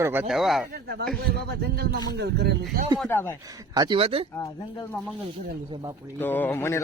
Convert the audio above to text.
પાછા હો. કરતા બાપુએ બાબા જંગલમાં મંગલ કરેલું છે હો મોટા ભાઈ. સાચી વાત હે? હા, જંગલમાં મંગલ કરેલું છે બાપુ. તો મને.